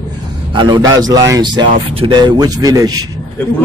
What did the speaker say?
And Udazi Lions of today, which village?